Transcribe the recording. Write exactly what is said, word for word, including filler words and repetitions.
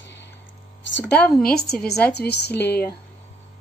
Всегда вместе вязать веселее.